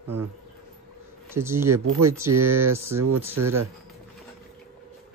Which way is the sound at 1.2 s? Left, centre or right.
Centre.